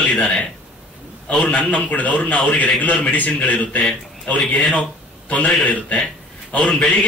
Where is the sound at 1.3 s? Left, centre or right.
Left.